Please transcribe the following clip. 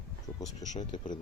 Що поспішайте придбати.